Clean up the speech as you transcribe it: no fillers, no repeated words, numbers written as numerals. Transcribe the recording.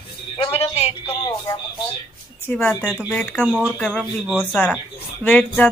ये मेरा वेट कम हो गया, पता है। अच्छी बात है, तो वेट कम और कर भी बहुत सारा वेट।